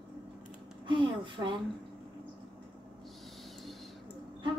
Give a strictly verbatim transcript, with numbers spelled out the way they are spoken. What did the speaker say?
Hail, friend. Have